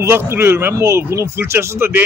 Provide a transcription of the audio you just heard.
Uzak duruyorum emmoğlu. Bunun fırçası da.